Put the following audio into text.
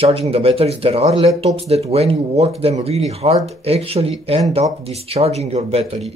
Charging the batteries. There are laptops that when you work them really hard actually end up discharging your battery.